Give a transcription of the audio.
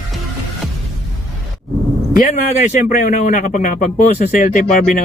Yan mga guys, syempre una-una kapag nakapag-post na sa LTFRB ng